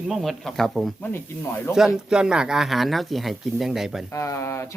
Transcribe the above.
บ่หมดครับ ครับผม มันนี่กินหน่อยลง ส่วนมากอาหารเฮาสิให้กินจั่งใดบัด อ่า